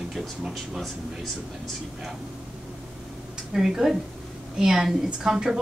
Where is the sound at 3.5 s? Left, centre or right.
Centre.